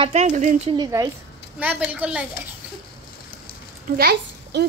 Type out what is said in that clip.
आते हैं green chilli guys. मैं बिल्कुल नहीं गाइस। इन।